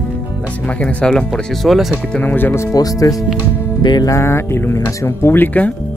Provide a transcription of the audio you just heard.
Las imágenes hablan por sí solas. Aquí tenemos ya los postes de la iluminación pública.